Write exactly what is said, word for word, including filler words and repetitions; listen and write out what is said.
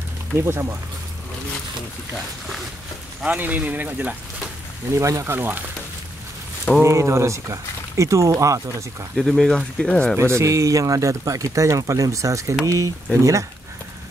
Ni pun sama. Ini Torosica. Ah ni ni ni, ni tengok jelas. Yang ni banyak kat luar. Oh. Ni Torosica. Itu ah Torosica. Dia ada merah sikit lah. Spesies yang ada tempat kita yang paling besar sekali inilah.